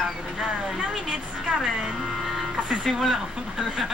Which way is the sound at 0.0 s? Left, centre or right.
Centre.